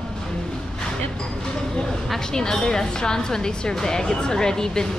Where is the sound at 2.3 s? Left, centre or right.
Centre.